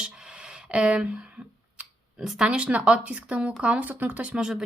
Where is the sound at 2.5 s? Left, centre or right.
Right.